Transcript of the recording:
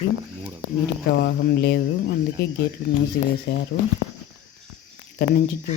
నీటి ప్రవాహం లేదు, అందుకే గేట్లు మూసివేశారు. ఇక్కడ నుంచి.